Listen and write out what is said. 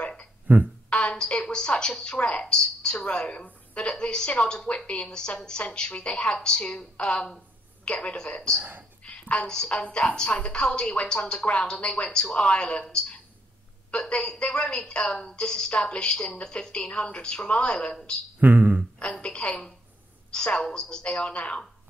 And it was such a threat to Rome that at the Synod of Whitby in the 7th century, they had to get rid of it. And that time the Culdee went underground and they went to Ireland. But they were only disestablished in the 1500s from Ireland and became cells as they are now.